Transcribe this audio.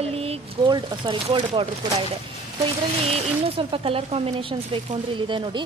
ಅಲ್ಲಿ gold border ಕೂಡ ಇದೆ. ಸೊ ಇದರಲ್ಲಿ ಇನ್ನೂ ಸ್ವಲ್ಪ ಕಲರ್ ಕಾಂಬಿನೇಷನ್ಸ್ ಬೇಕು ಅಂದರೆ ಇಲ್ಲಿದೆ ನೋಡಿ.